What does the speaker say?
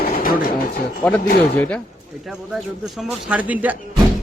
রোডে। আচ্ছা, কটার দিকে হয়েছে এটা? এটা বোধ হয় যতদূর সম্ভব 3:30।